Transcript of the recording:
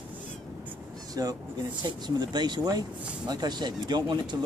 So we're going to take some of the base away. Like I said, we don't want it to look